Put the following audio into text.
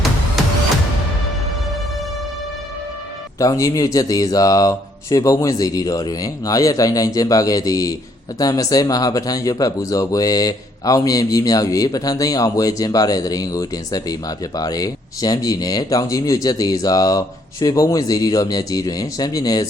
တောင်ကြီးမြို့ကျက်သရေဆောင်ရွှေဘုံပွင့်စေတီတော်တွင် 5 ရက်တိုင်တိုင်ကျင်းပခဲ့သည့် အသံမစဲမဟာပဋ္ဌာန်းရွတ်ဖတ်ပူဇော်ပွဲ အောင်မြင်ပြီးမြောက်၍ ပဋ္ဌာန်းသိမ်းအောင်ပွဲကျင်းပတဲ့သတင်းကို တင်ဆက်ပေးမှာဖြစ်ပါတယ်။ ရှမ်းပြည်နယ်တောင်ကြီးမြို့ကျက်သရေဆောင်ရွှေဘုံပွင့်စေတီတော်မြတ်ကြီးတွင် ရှမ်းပြည်နယ်